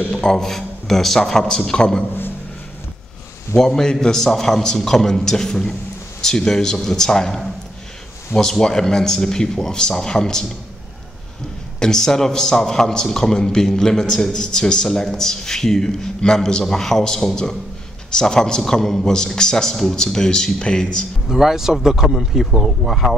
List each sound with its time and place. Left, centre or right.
0.1 s a man's voice: centre
3.5 s a man's voice: centre
8.4 s a man's voice: centre
11.8 s a man's voice: centre
21.3 s speech: centre